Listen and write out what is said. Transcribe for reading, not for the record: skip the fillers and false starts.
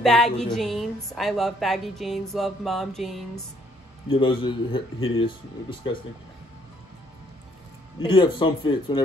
Baggy jeans. I love baggy jeans. Love mom jeans. Yeah, those are hideous. They're disgusting. You do have some fits.